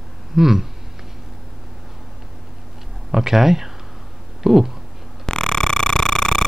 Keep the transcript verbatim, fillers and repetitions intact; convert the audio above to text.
Hmm. Okay. Ooh.